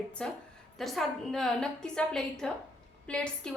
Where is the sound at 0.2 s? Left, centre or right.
Centre.